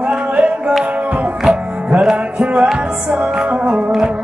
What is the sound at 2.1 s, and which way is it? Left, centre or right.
Music, centre.